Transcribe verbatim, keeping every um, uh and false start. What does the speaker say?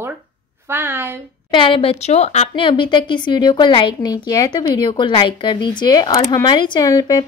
Five. प्यारे बच्चों, आपने अभी तक इस वीडियो को लाइक नहीं किया है तो वीडियो को लाइक कर दीजिए और हमारे चैनल पर।